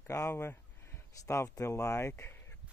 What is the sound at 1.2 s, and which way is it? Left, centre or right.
Speech, left.